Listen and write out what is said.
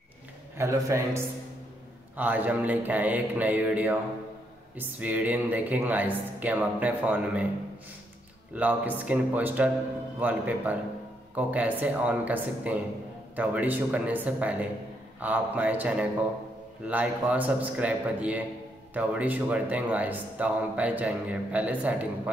Hello friends, आज हम लेके आए एक नई वीडियो। इस वीडियो में देखेंगे गाइस कि हम अपने फ़ोन में lock screen poster wallpaper को कैसे ऑन कर सकते हैं। तो वीडियो शुरू करने से पहले आप हमारे चैनल को लाइक और सब्सक्राइब कर दिए। तो वीडियो शुरू करते हैं गाइस। तो हम पहले जाएंगे पहले सेटिंग पर।